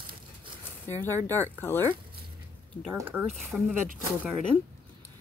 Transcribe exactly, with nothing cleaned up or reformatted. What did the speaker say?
There's our dark color, dark earth from the vegetable garden.